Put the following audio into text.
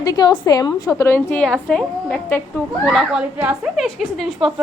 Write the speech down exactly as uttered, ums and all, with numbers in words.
দিকেও সেম সতেরো ইঞ্চি আছে। ব্যাগটা একটু খোলা কোয়ালিটির আছে, বেশ কিছু জিনিসপত্র।